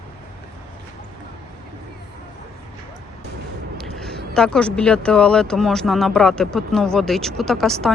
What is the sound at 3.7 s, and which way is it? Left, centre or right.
A woman's voice, centre.